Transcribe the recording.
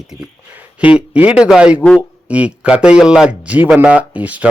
ಈ ಈಡುಗಾಯಿಗೂ ಈ ಕಥೆಯೆಲ್ಲ ಜೀವನ ಈ.